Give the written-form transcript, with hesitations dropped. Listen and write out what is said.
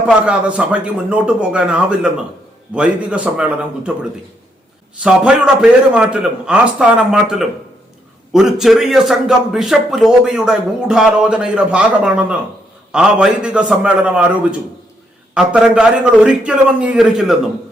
നടപ്പാക്കാതെ സഭയ്ക്ക് മുന്നോട്ടു പോകാനാവില്ലെന്ന് വൈദിക സമ്മേളനം കുറ്റപ്പെടുത്തി. സഭയുടെ പേര് മാറ്റലും ആസ്ഥാനം മാറ്റലും ഒരു ചെറിയ സംഘം ബിഷപ്പ് ലോബിയുടെ ഗൂഢാലോചനയുടെ ഭാഗമാണെന്ന് ആ വൈദിക സമ്മേളനം ആരോപിച്ചു. അത്തരം കാര്യങ്ങൾ ഒരിക്കലും അംഗീകരിക്കില്ലെന്നും.